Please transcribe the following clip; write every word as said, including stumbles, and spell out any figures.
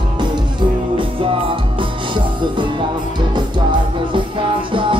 Through the dark, shelter the lamp in the darkness of past.